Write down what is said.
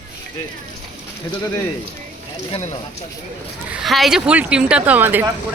হ্যাঁ, এই যে ফুল টিমটা তো আমাদের।